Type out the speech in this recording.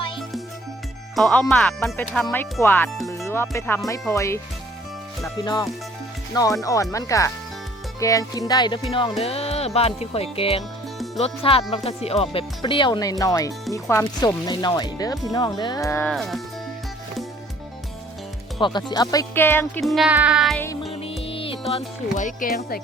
เขาเอาหมากมันไปทำไม้กวาดหรือว่าไปทำไม้พลอย นะพี่น้อง หนอนอ่อนมันกะ แกงกินได้เด้อพี่น้องเด้อบ้านที่ข่อยแกง รสชาติมันก็สิออกแบบเปรี้ยวหน่อยๆมีความสมหน่อยๆเด้อพี่น้องเด้อ ข่อยก็สิเอาไปแกงกินง่ายมื้อนี้ตอนสวยแกงใส่